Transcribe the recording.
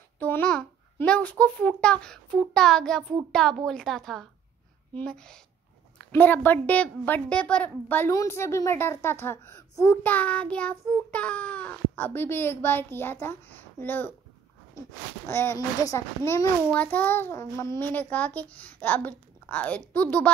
तो ना मैं उसको फूटा फूटा आ गया फूटा बोलता था। मेरा बर्थडे पर बलून से भी मैं डरता था, फूटा आ गया फूटा। अभी भी एक बार किया था, मतलब मुझे सपने में हुआ था, मम्मी ने कहा कि अब तू दोबारा।